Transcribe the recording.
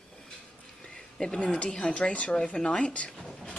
They've been in the dehydrator overnight.